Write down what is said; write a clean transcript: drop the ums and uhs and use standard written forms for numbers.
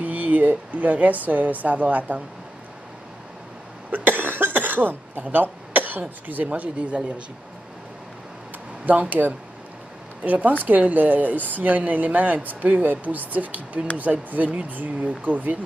Puis le reste, ça va attendre. Pardon. Excusez-moi, j'ai des allergies. Donc, je pense que s'il y a un élément un petit peu positif qui peut nous être venu du COVID,